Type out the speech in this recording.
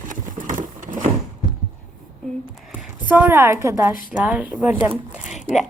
Sonra arkadaşlar böyle yine.